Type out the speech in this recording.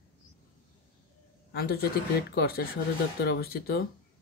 আন্তর্জাতিক red cross এর সদর দপ্তর অবস্থিত।